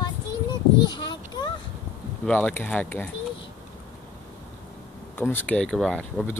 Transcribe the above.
Wat die hekken? Welke hekken? Die. Kom eens kijken waar. Wat bedoel